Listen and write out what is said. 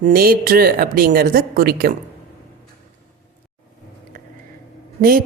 நேற்று அப்படிங்கிறத குறிக்கும்.